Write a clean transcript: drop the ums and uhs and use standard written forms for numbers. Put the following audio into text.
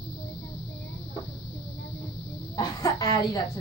Boys out there, welcome to another video. Addie, that's